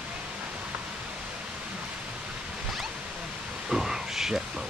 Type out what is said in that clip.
Oh, shit, my